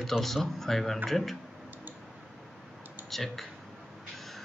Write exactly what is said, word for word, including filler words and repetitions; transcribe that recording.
Also five hundred. Check.